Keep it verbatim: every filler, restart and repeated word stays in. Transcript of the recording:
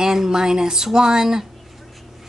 N minus one.